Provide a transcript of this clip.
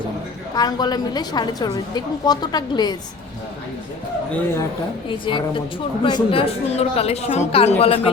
কান গলা মিলে 4.5 ভরি। দেখুন কতটা গ্লেজ। এই একটা এই যে একটা ছোট্ট একটা সুন্দর কালেকশন, কান গলা।